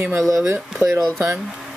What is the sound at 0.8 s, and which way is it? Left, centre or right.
Speech, right.